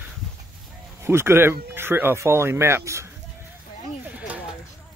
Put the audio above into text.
Who's good at following maps?